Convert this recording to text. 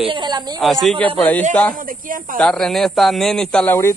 Así que por ahí está. Está René, está Neni, está Laurita.